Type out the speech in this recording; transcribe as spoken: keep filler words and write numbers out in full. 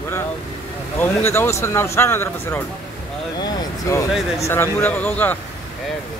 او موږ دا اوس نوشانه در پسې راوړو. سلامونه به کوګه.